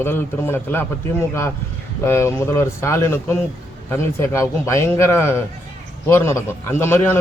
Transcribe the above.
முதல் திருமணத்தில் அப்போ திமுக முதல்வர் ஸ்டாலினுக்கும் தமிழிசைக்காவுக்கும் பயங்கர போர் நடக்கும். அந்த மாதிரியான.